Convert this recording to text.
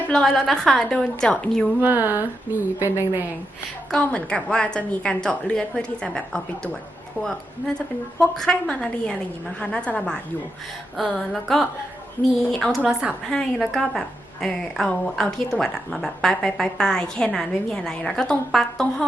รียบร้อยแล้วนะคะ โดนเจาะนิ้วมา นี่เป็นแดงๆ ก็เหมือนกับว่าจะมีการเจาะเลือดเพื่อที่จะแบบเอาไปตรวจพวกน่าจะเป็นพวกไข้มาลาเรียอะไรอย่างงี้มั้งคะน่าจะระบาดอยู่ เออแล้วก็มีเอาโทรศัพท์ให้แล้วก็แบบเออเอาที่ตรวจอะมาแบบป้ายป้ายป้ายป้ายแค่นั้นไม่มีอะไร แล้วก็ตรงปลั๊กตรงห้อง